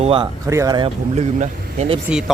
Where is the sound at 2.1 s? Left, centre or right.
Centre.